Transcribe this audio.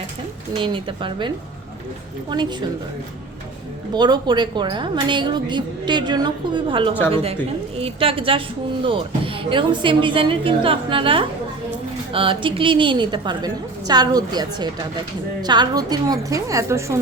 দেখেন, নিয়ে নিতে পারবেন, অনেক সুন্দর, বড় করে করা, মানে এগুলো গিফটের জন্য খুবই ভালো হবে। দেখেন এটা যা সুন্দর, এরকম সেম ডিজাইনের কিন্তু আপনারা টিকলি নিয়ে নিতে পারবেন। হ্যাঁ, 4 রতি আছে এটা, দেখেন 4 রতির মধ্যে এত সুন্দর।